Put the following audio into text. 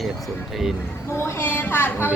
พสุนทอินทร์ หมู่แฮค่ะ โรงเร